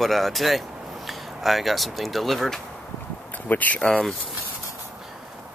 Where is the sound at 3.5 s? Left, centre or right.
Left.